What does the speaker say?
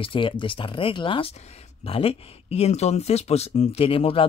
De estas reglas, ¿vale? Y entonces, pues tenemos la